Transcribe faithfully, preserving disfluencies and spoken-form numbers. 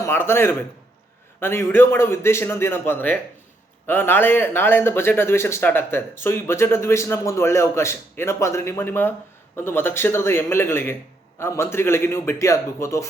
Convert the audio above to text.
ಮಾಡ್ತಾನೆ ಇರಬೇಕು. ನಾನು ಈ ವಿಡಿಯೋ ಮಾಡೋ ಉದ್ದೇಶ ಇನ್ನೊಂದು ಏನಪ್ಪ ಅಂದರೆ, ನಾಳೆ ನಾಳೆಯಿಂದ ಬಜೆಟ್ ಅಧಿವೇಶನ ಸ್ಟಾರ್ಟ್ ಆಗ್ತಾ ಇದೆ. ಸೊ ಈ ಬಜೆಟ್ ಅಧಿವೇಶನ ನಮಗೊಂದು ಒಳ್ಳೆಯ ಅವಕಾಶ. ಏನಪ್ಪ ಅಂದರೆ, ನಿಮ್ಮ ನಿಮ್ಮ ಒಂದು ಮತಕ್ಷೇತ್ರದ ಎಮ್ ಎಲ್ ಎಗಳಿಗೆ, ಮಂತ್ರಿಗಳಿಗೆ ನೀವು ಭೇಟಿ ಆಗಬೇಕು ಅಥವಾ.